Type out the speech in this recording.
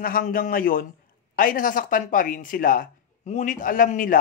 Na hanggang ngayon ay nasasaktan pa rin sila, ngunit alam nila.